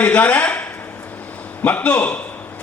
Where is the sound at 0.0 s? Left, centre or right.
Left.